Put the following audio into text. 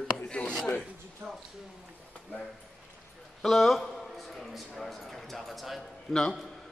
Hello? Can we talk outside? No.